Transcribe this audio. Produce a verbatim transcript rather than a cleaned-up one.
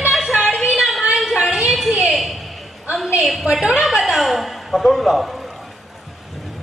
સાડવીના માન જાણીએ છીએ. અમને પટોળા બતાવો. પટોળું લાવો.